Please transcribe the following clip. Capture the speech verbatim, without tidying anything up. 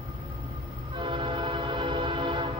(no speech)